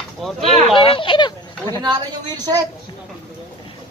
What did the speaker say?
Kunin natin yung wheelset.